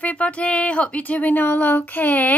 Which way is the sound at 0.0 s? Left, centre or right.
Left.